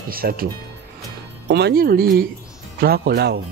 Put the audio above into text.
3. Omanyi luli twakola awo.